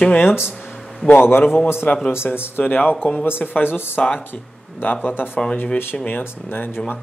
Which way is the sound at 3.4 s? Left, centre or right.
Left.